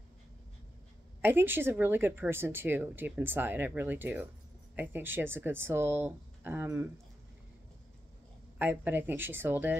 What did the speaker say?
I think she's a really good person too, deep inside. I really do. I think she has a good soul. But I think she sold it.